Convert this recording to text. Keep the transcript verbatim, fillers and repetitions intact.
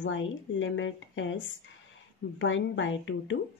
y, limit is one by two to.